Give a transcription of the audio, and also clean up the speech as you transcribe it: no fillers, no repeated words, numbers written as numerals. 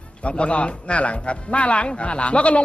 สองคนหน้าหลังครับ หน้าหลัง หน้าหลัง แล้วก็ลง